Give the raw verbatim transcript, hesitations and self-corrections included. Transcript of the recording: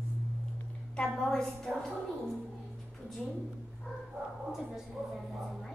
Tá bom esse tanto, de pudim? Se você quiser fazer mais.